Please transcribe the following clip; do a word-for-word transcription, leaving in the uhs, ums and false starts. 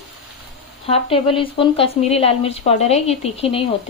Half table spoon Kashmiri लाल मिर्च powder है, ये तीखी नहीं होती।